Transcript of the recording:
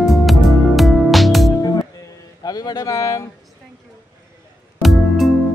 Happy birthday ma'am. Thank you.